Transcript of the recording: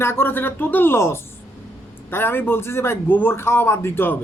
না করো সেটা তোদের লস। তাই আমি বলছি যে ভাই গোবর খাওয়া বাদ দিতে হবে।